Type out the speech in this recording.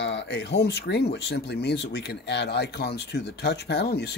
A home screen, which simply means that we can add icons to the touch panel. And you see